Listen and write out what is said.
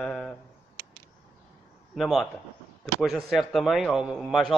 na mota. Depois acerto também, ou mais.